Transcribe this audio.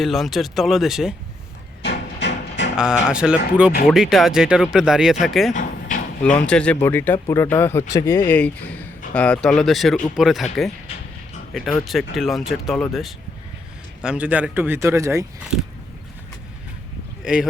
লঞ্চের তলদেশে আসলে পুরো বডিটা যেটার উপরে দাঁড়িয়ে থাকে, লঞ্চের যে বডিটা পুরোটা হচ্ছে গিয়ে এই তলদেশের উপরে থাকে। এটা হচ্ছে একটি লঞ্চের তলদেশ। আমি যদি আরেকটু ভিতরে যাই, এই।